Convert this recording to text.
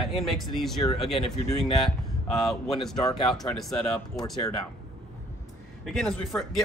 And makes it easier, again, if you're doing that when it's dark out, trying to set up or tear down. Again, as we get